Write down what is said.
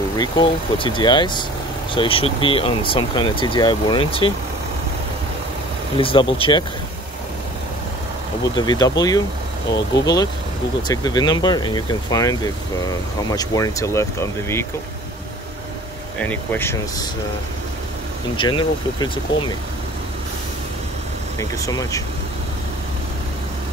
Recall for TDIs, so it should be on some kind of TDI warranty. Please double check with the VW or Google it. Google, take the VIN number, and you can find if how much warranty left on the vehicle. Any questions in general, feel free to call me. Thank you so much.